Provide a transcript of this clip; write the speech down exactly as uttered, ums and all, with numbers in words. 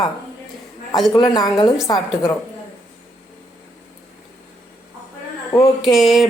அதுக்குள்ளே நாங்களும் சாப்பிட்டுக்கிறோம். ஓகே.